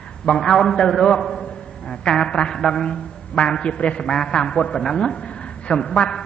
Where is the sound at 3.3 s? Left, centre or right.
Left.